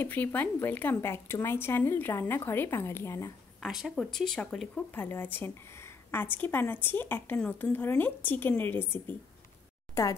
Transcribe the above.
Everyone, welcome back to my channel রান্নাঘরে বাঙালিয়ানা। আশা করছি সকলে খুব ভালো আছেন। আজকে বানাচ্ছি একটা নতুন ধরনের চিকেনের রেসিপি। তার